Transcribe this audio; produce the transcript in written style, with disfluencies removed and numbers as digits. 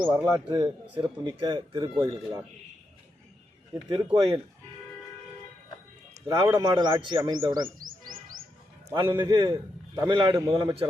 வரலாற்று சிறப்புமிக்க திருக்கோயில்களாகும். இத்திருக்கோயில் திராவிட மாடல் ஆட்சி அமைந்தவுடன் மாண்புமிகு தமிழ்நாடு முதலமைச்சர்.